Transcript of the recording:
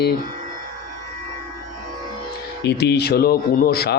ইতি শ্লোক 59।